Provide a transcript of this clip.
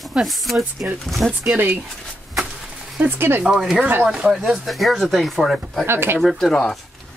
Let's get a. Oh, and here's one. Here's the thing for it. I ripped it off.